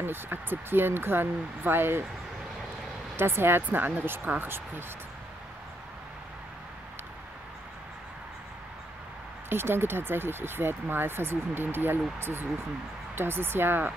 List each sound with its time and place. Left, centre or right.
0.0 s speech: right
3.2 s speech: right
9.5 s speech: right